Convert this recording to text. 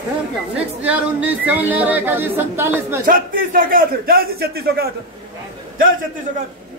6 layer 19, 7 layer एक है जी 47 में। 3600 का 8, जय जी 3600 का 8, जय 3600 का 8।